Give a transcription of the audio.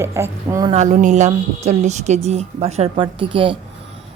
এক মণ আলু নিলাম 40 কেজি বাসার পর থেকে।